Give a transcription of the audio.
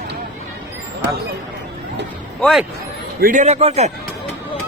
હાલ. ઓય, video record કર.